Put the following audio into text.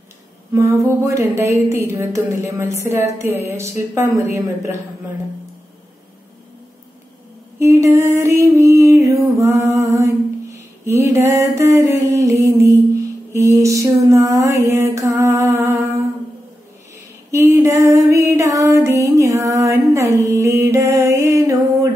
മാവോബോ 2021 മത്സരാർത്ഥിയായ ശില്പ Miriam എബ്രഹാമാണ്. ഇടറി വീഴുവാൻ ഇടതരല്ലേ നീ യേശുനായക, ഇടവിടാതെ ഞാൻ നല്ലിടയനോട്.